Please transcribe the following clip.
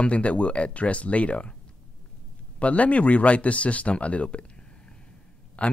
Something that we'll address later. But let me rewrite this system a little bit. I'm